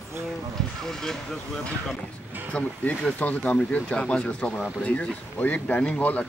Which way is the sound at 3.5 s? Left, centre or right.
Centre.